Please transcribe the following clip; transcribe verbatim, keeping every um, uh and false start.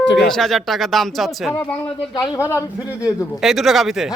বিশ হাজার টাকা দাম চাচ্ছেন। সারা বাংলাদেশ গাড়ি ভাড়া আমি ফিরে দিয়ে দেবো। এই দুটো গাভিতে।